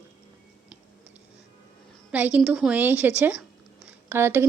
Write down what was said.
প্রায় কিন্তু হয়ে এসেছে, কালারটা।